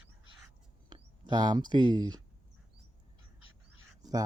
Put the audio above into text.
34